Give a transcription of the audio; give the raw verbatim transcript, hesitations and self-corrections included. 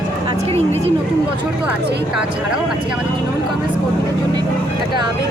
আজকের ইংরেজি নতুন বছর তো আছেই, তাছাড়াও আজকে আমাদের তৃণমূল কংগ্রেস কর্মীদের জন্য একটা আবেগ।